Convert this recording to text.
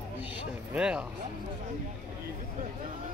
Şeve.